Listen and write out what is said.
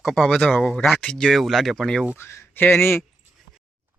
કપા બધો રાખ થઈ ગયો એવું લાગે, પણ એવું છે નહીં.